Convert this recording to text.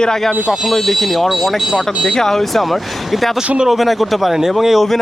এর আগে আমি কখনোই দেখিনি। অনেক নাটক দেখে হয়েছে আমার, কিন্তু এত সুন্দর অভিনয় করতে পারেনি। এবং এই অভিনয়।